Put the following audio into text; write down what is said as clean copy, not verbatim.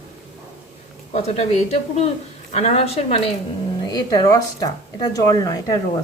কতটা এটা পুরো আনারসের মানে এটা রসটা, এটা জল নয়, এটা রস।